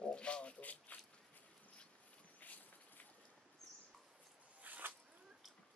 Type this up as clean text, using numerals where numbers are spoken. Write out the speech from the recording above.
Bò.